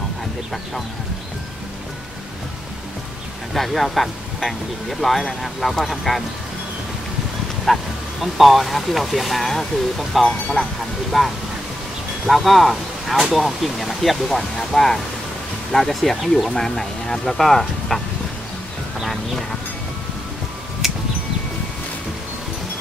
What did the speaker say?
ของพันธุ์เพชรปากช่องนะครับ หลังจากที่เราตัดแต่งกิ่งเรียบร้อยแล้วนะครับ เราก็ทำการ ตัดต้นตอนะครับ ที่เราเตรียมมาก็คือต้นตอของฝรั่งพันธุ์พื้นบ้านนะ เราก็เอาตัวของกิ่งเนี่ยมาเทียบดูก่อนนะครับ ว่า เราจะเสียบให้อยู่ประมาณไหนนะครับ แล้วก็ตัด ประมาณนี้นะครับ